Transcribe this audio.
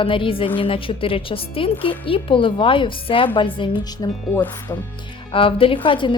Нарізані на 4 частинки і поливаю все бальзамічним оцтом. В делікаті не